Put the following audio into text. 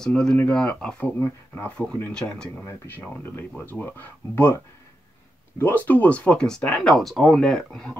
Another nigga I fuck with, and I fuck with Enchanting. I'm happy she on the label as well. But those two was fucking standouts on that.